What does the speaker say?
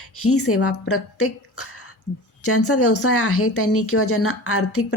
ही सेवा प्रत्येक ज्यांचा व्यवसाय आहे त्यांनी किंवा ज्यांना आर्थिक.